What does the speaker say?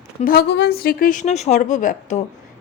ভগবান শ্রীকৃষ্ণ সর্বব্যাপ্ত।